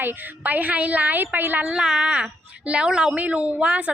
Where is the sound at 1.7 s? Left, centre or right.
Centre.